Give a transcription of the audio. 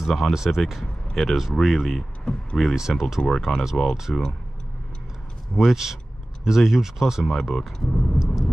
The Honda Civic. It is really, really simple to work on as well too, which is a huge plus in my book.